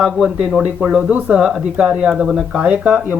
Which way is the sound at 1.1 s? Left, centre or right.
Right.